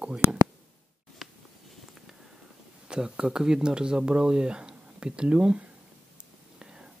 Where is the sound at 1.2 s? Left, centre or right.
Centre.